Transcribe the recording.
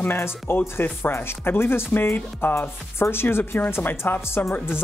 Hermes Eau Très Fraiche. I believe this made first year's appearance on my top summer